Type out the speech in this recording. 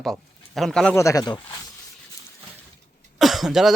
পাও। এখন কালারগুলো দেখা দাও। যারা।